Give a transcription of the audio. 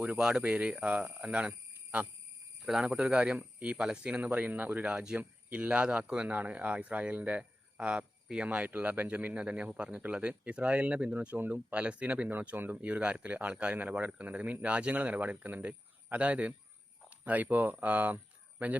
ഒരുപാട് പേര് എന്താണ് പ്രധാനപ്പെട്ട ഒരു കാര്യം, ഈ പലസ്തീൻ എന്ന് പറയുന്ന ഒരു രാജ്യം ഇല്ലാതാക്കുമെന്നാണ് ഇസ്രായേലിന്റെ PM ആയിട്ടുള്ള ബെഞ്ചമിൻ നെതന്യാഹു പറഞ്ഞിട്ടുള്ളത്. ഇസ്രായേലിനെ പിന്തുണച്ചുകൊണ്ടും പലസ്തീനെ പിന്തുണച്ചുകൊണ്ടും ഈ ഒരു കാര്യത്തിൽ ആൾക്കാർ നിലപാടെടുക്കുന്നുണ്ട്. I mean രാജ്യങ്ങൾ നിലപാടെടുക്കുന്നുണ്ട്. അതായത് ഇപ്പോൾ ബെഞ്ചമിൻ